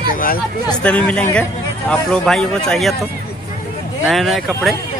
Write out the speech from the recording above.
सस्ते में मिलेंगे। आप लोग भाइयों को चाहिए तो नए नए कपड़े।